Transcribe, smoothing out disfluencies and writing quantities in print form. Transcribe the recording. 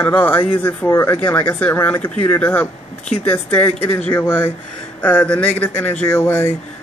At all. I use it for, again, like I said, around the computer to help keep that static energy away, the negative energy away.